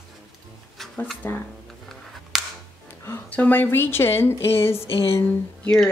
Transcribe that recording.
What's that? So my region is in Europe.